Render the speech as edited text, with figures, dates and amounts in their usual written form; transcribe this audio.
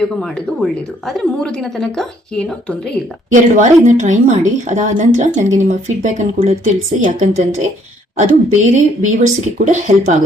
ಮಾಡೋದು ಒಳ್ಳೆಯದು. ಆದರೆ 3 ದಿನ ತನಕ ಏನೂ ತೊಂದರೆ ಇಲ್ಲ. 2 ವಾರ ಇದನ್ನ ಟ್ರೈ ಮಾಡಿ, ಅದಾದ ನಂತರ ನನಗೆ ನಿಮ್ಮ ಫೀಡ್ಬ್ಯಾಕನ್ನು ಕೂಡ ತಿಳಿಸಿ. ಯಾಕಂತಂದರೆ ಅದು ಬೇರೆ ವೀವರ್ಸ್ಗೆ ಕೂಡ ಹೆಲ್ಪ್ ಆಗುತ್ತೆ.